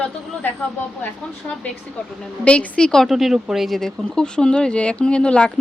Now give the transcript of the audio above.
যতগুলো দেখাবো আপু এখন সব বেক্সি কটনের মধ্যে। বেক্সি কটনের উপরে এই যে দেখুন খুব সুন্দর। এই যে এখন কিন্তু।